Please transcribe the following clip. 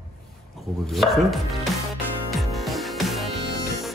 Grobe Würfel.